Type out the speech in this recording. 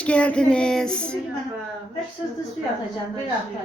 Geldiniz. Hep sırtı su yatacağım bir hafta.